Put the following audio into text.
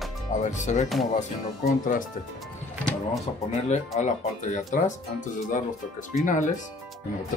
A ver, se ve cómo va haciendo contraste. Ahora vamos a ponerle a la parte de atrás antes de dar los toques finales. Tengo